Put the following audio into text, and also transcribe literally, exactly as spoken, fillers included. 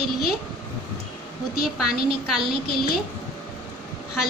लिए होती है, पानी निकालने के लिए। हल।